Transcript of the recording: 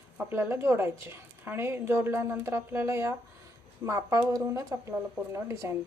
आपल्याला जोडायचे आणि जोडल्यानंतर आपल्याला या मापावरूनच आपल्याला पूर्ण डिझाईन.